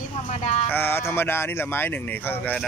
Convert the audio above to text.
ธรรมดา ธรรมดานี่แหละไม้หนึ่งนี่เขา